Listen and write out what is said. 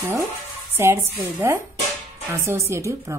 Now satisfy the associative property.